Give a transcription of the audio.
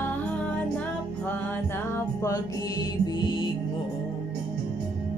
Hanap-hanap pag-ibig mo.